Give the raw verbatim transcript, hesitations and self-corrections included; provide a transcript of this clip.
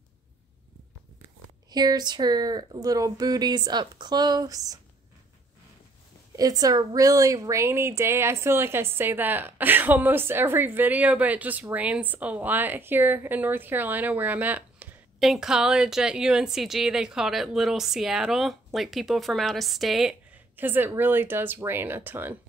Here's her little booties up close. It's a really rainy day. I feel like I say that almost every video, but it just rains a lot here in North Carolina where I'm at. In college at U N C G, they called it Little Seattle, like people from out of state, because it really does rain a ton.